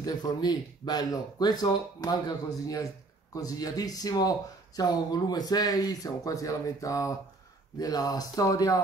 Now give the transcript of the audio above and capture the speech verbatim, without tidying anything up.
For Me, bello. Questo manga consiglia- consigliatissimo. Siamo al volume sei, siamo quasi alla metà della storia.